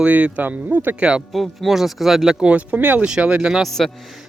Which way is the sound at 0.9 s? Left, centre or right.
Centre.